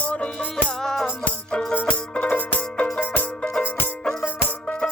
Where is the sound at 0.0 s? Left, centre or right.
Left.